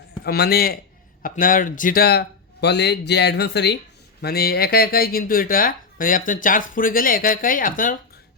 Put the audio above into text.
মানে আপনার যেটা বলে যে অ্যাডভান্সারি, মানে একা একাই কিন্তু এটা মানে আপনার চার্জ ফুরে গেলে একা একাই আপনার।